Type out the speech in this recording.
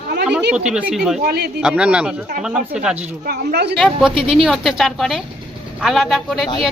আমার প্রতিবেশী হয়। আপনার নাম কি? আমার নাম শেখ আজিজুল। প্রতিদিনই অত্যাচার করে, আলাদা করে দিয়ে।